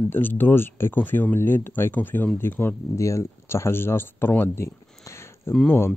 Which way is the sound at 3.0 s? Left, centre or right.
Left.